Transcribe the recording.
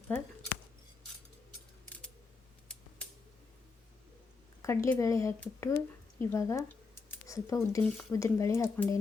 ಕಡಲೆಬೇಳೆ ಹಾಕಿಬಿಟ್ಟು ಇವಾಗ ಸ್ವಲ್ಪ ಉದ್ದಿನಬೇಳೆ ಹಾಕ್ಕೊಂಡೇನಿ.